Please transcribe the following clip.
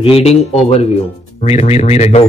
Reading overview. Reading.